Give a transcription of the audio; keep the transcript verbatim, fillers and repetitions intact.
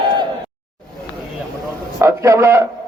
আজকে আমরা।